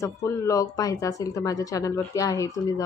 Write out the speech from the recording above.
फुल vlog पाहायचा असेल तर माझ्या चॅनलवरती आहे, तुम्ही.